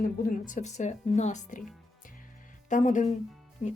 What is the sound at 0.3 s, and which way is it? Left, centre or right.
A woman's voice, left.